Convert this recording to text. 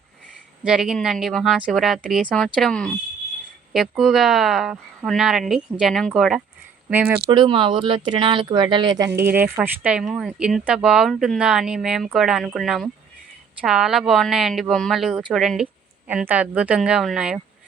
జరిగిందండి మహాశివరాత్రి. ఈ సంవత్సరం ఎక్కువగా ఉన్నారండి జనం కూడా. మేము ఎప్పుడూ మా ఊర్లో తిరునాళ్ళకి వెళ్ళలేదండి, ఇదే ఫస్ట్ టైము. ఇంత బాగుంటుందా అని మేము కూడా అనుకున్నాము. చాలా బాగున్నాయండి బొమ్మలు, చూడండి ఎంత అద్భుతంగా ఉన్నాయో.